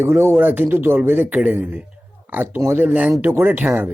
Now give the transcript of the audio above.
এগুলো ওরা কিন্তু দল বেঁধে কেড়ে নেবে আর তোমাদের ল্যাংটো করে ঠেঙাবে।